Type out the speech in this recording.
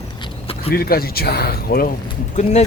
그릴까지 쫙 어려 끝내.